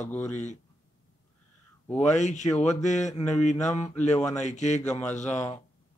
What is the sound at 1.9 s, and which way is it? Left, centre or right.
A man's voice, left.